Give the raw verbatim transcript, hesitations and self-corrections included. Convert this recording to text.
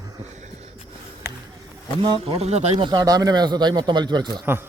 അന്ന് തോട്ടത്തിലെ തൈ മൊത്തം, ആ ഡാമിന്റെ മേശ തൈ മൊത്തം വലിച്ചു പറിച്ചതാണ്.